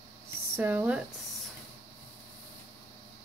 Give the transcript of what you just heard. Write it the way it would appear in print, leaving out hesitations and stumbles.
So let's